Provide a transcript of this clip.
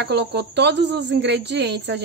Colocou todos os ingredientes, a